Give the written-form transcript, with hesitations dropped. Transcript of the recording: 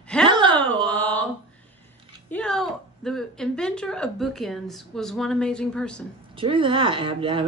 Hello, all. You know, the inventor of bookends was one amazing person. True that, Abdab.